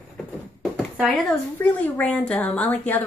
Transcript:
So I know that was really random, unlike the other